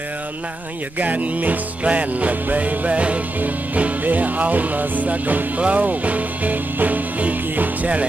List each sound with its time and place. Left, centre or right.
0.9 s music: right